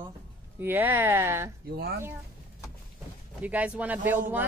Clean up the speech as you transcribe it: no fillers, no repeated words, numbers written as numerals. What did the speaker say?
Yeah. You want? You guys want to build one?